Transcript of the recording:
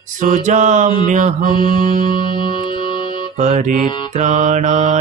सृजाम्यहम्। परित्राणाय।